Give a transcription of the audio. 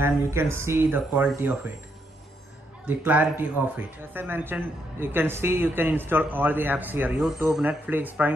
And you can see the quality of it, the clarity of it. As I mentioned, you can see you can install all the apps here: YouTube, Netflix, Prime.